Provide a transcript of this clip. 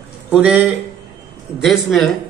पूरे देश में।